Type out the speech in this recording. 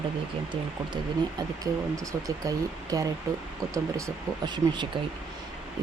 ಮಾಡೋದು ಹೇಗೆ ಅಂತ ಹೇಳ್ಕೊಡ್ತಾಯಿದ್ದೀನಿ. ಅದಕ್ಕೆ ಒಂದು ಸೌತೆಕಾಯಿ, ಕ್ಯಾರೆಟು, ಕೊತ್ತಂಬರಿ ಸೊಪ್ಪು, ಹಸಿಮೆಣ್ಸಿನ್ಕಾಯಿ.